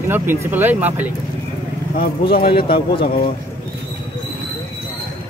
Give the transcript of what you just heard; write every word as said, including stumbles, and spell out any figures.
Principal ma phailai. Bujaknai le tabuk bo jaga o.